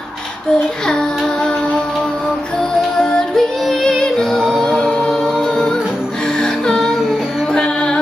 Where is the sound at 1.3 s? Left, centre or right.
Centre.